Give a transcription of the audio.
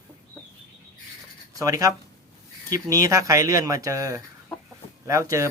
สวัสดีครับ คลิปนี้ถ้าใครเลื่อนมาเจอ แล้วเจอ